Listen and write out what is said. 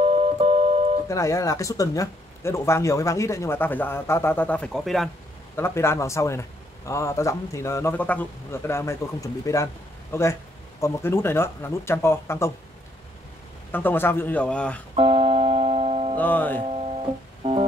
Cái này là cái sustain nhá, cái độ vang nhiều hay vang ít đấy, nhưng mà ta phải có pedal, ta lắp pedal vào sau này này. Đó, ta dẫm thì nó mới có tác dụng. Giờ cái này tôi không chuẩn bị pedal. Ok, còn một cái nút này nữa là nút transpose tăng tông. Tăng tông là sao? Ví dụ như kiểu rồi.